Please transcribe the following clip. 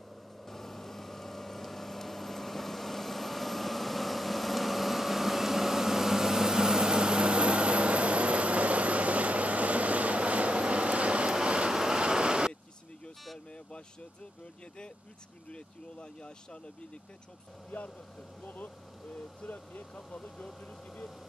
Etkisini göstermeye başladı. Bölgede 3 gündür etkili olan yağışlarla birlikte çok Diyarbakır yolu trafiğe kapalı. Gördüğünüz gibi.